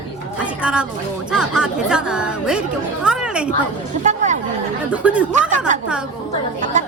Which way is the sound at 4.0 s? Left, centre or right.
Right.